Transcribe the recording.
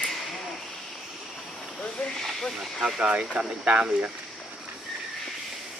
មកថឹកហើយតាន់ដេញតាមវា។